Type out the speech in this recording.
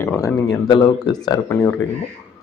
விடுங்க. நீங்கள் எந்த அளவுக்கு ஷேர் பண்ணி விட்றீங்களோ.